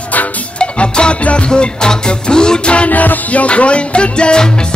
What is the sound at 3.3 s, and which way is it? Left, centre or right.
Music, left.